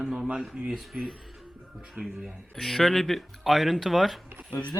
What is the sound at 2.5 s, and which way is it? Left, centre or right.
Speech, centre.